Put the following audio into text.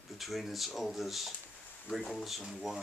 Between its alders wriggles and winds.